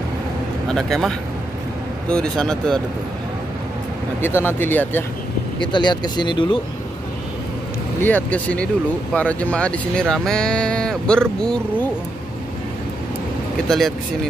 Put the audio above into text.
Ada kemah. Tuh di sana tuh ada tuh. Nah, kita nanti lihat ya. Kita lihat ke sini dulu. Lihat ke sini dulu, para jemaah di sini rame berburu. Kita lihat ke sini.